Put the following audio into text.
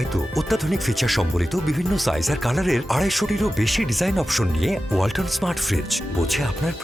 তো অত্যাধুনিক ফিচার সম্বলিত বিভিন্ন সাইজ আর কালারের 250টিরও বেশি ডিজাইন অপশন নিয়ে ওয়ালটন স্মার্ট ফ্রিজ বোঝে আপনার।